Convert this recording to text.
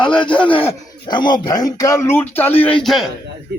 ચાલે છે ને એમાં ભયંકર લૂંટ ચાલી રહી છે.